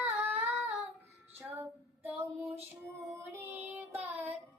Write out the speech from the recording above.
সপ্তম সুরে।